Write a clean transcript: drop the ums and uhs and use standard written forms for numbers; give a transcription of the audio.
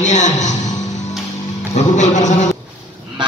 Memukul bersama.